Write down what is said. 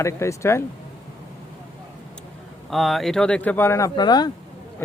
আরেকটা স্টাইল, এটাও দেখতে পারেন আপনারা।